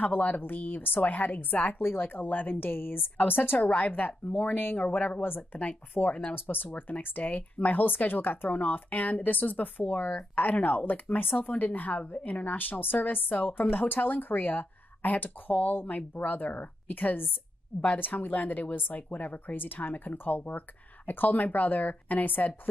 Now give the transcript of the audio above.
Have a lot of leave. So I had exactly like 11 days. I was set to arrive that morning or whatever it was, like the night before, and then I was supposed to work the next day. My whole schedule got thrown off. And this was before, I don't know, like my cell phone didn't have international service. So from the hotel in Korea, I had to call my brother because by the time we landed, it was like whatever crazy time. I couldn't call work. I called my brother and I said,